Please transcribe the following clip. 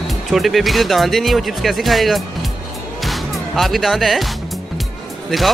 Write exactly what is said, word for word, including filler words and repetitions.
छोटे बेबी के तो दांत ही नहीं है, वो चिप्स कैसे खाएगा? आपके दांत हैं? दिखाओ।